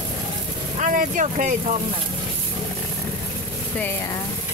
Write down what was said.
按呢就可以通了。对呀。